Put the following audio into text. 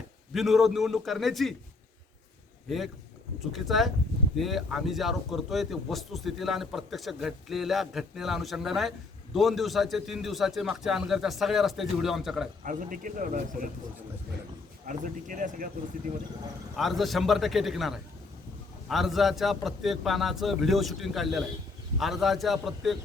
बिनविरोध निवडणूक करण्याची, हे चुकीचं आहे. ते आम्ही जे आरोप करतोय ते वस्तुस्थितीला आणि प्रत्यक्ष घडलेल्या घटनेला अनुषंगाने आहे. 2 दिवसाचे, 3 दिवसाचे मागच्या अनगरच्या सगळ्या रस्त्याचे व्हिडिओ आमच्याकडे आहेत. अर्ज टिकेल का एवढा सगळ्या परिस्थितीमध्ये? अर्ज टिकेल या सगळ्या परिस्थितीमध्ये? अर्ज 100% टिकणार आहे. अर्जाच्या प्रत्येक पानाचं व्हिडिओ शूटिंग काढलेलं आहे. अर्जाच्या प्रत्येक.